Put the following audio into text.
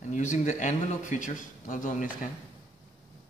And using the envelope features of the OmniScan,